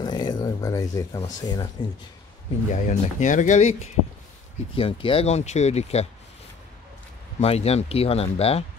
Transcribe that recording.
Nézd, meg beleizéltem a szénát, mindjárt jönnek nyergelik. Itt jön ki Egon Csődike. Majd nem ki, hanem be.